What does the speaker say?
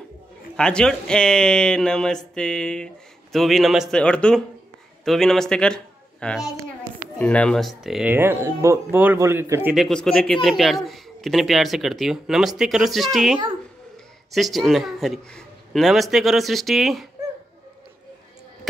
हाथ जोड़, ए नमस्ते। तू भी नमस्ते, और तू भी नमस्ते कर। हाँ नमस्ते। बोल बोल के करती है, देख उसको, देख कितने प्यार से करती हो। नमस्ते करो सृष्टि, सृष्टि हरी नमस्ते करो सृष्टि।